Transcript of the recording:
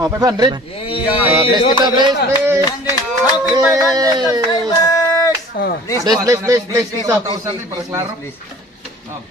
Oh, 500. Bless kita, bless, bless. Happy 500 subscribers! Bless, bless, bless, bless, kita. 1,000 para klaro.